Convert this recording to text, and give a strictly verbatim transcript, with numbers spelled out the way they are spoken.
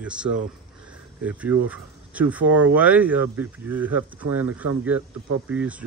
So if you're too far away, uh, you have to plan to come get the puppies.